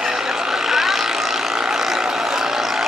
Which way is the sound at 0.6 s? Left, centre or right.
Centre.